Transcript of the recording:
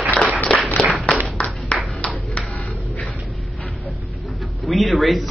We need to raise the